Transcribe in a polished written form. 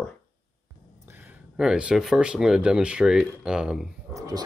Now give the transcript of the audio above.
Alright, so first I'm going to demonstrate just